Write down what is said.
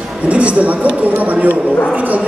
En dit is de Lagotto Romagnolo, een Italiaans.